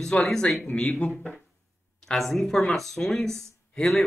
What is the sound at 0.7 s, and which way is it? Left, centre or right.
Speech, left.